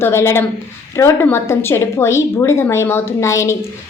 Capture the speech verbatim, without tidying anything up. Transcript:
వెళ్లడం, రోడ్డు మొత్తం చెడిపోయి బూడిదమయమవుతున్నాయని.